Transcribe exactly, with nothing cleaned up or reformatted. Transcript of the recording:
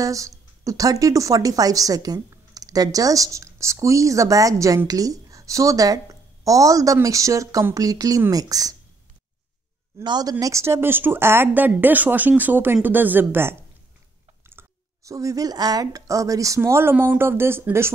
To thirty to forty-five seconds. That just squeeze the bag gently so that all the mixture completely mix. Now the next step is to add the dishwashing soap into the zip bag. So we will add a very small amount of this dishwashing.